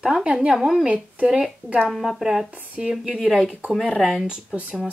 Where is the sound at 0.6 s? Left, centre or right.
Centre.